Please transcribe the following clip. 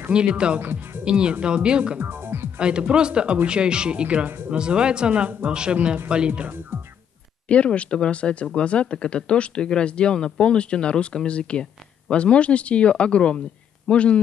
Не леталка и не долбилка, а это просто обучающая игра. Называется она «Волшебная палитра». Первое, что бросается в глаза, так это то, что игра сделана полностью на русском языке. Возможности ее огромны. Можно